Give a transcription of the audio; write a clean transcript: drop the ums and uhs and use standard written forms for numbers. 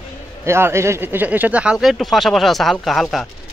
আর এর সাথে হালকা একটু ফাঁসা ফাঁসা আছে, হালকা হালকা।